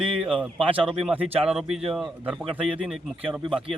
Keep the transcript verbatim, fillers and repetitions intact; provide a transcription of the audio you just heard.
પાંચ આરોપીમાંથી ચાર આરોપી જ ધરપકડ થઈ હતી અને એક મુખ્ય આરોપી બાકી.